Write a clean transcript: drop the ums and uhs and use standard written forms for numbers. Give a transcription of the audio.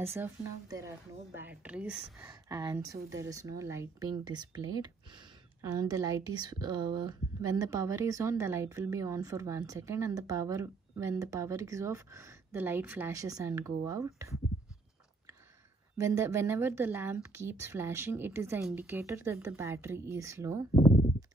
As of now, there are no batteries, and so there is no light being displayed. And the light is when the power is on, the light will be on for 1 second, and when the power is off, the light flashes and go out. Whenever the lamp keeps flashing, it is the indicator that the battery is low.